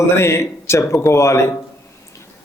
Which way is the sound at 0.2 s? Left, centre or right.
Left.